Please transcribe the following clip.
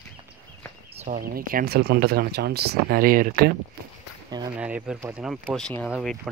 So அது மாதிரி cancel பண்ணுறதுக்கான சான்சஸ் நிறைய இருக்குது. ஏன்னா நிறைய பேர் பார்த்தீங்கன்னா போஸ்டிங்காக தான் வெயிட்.